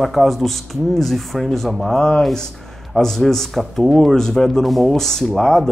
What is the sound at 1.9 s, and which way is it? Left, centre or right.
Speech, centre.